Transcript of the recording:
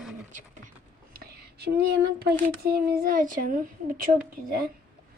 Çıktı. Şimdi yemek paketimizi açalım. Bu çok güzel.